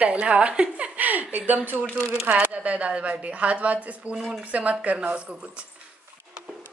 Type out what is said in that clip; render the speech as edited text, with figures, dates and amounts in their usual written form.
हाँ, एकदम चूर चूर के खाया जाता है दाल बाटी। हाथ वाथ स्पून वून से मत करना उसको कुछ।